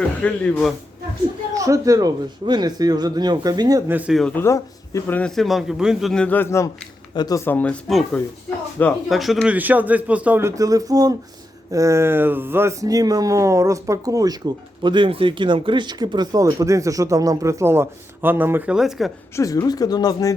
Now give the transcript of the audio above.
Хліба. Так, що ти робиш? Що ти робиш? Винеси його вже до нього в кабінет, неси його туди і принеси мамки, бо він тут не дасть нам те саме, спокою. Все, Да. Так що, друзі, зараз десь поставлю телефон, заснімемо розпаковочку, подивимося, які нам кришечки прислали, подивимося, що там нам прислала Ганна Михайлецька. Щось Віруська до нас не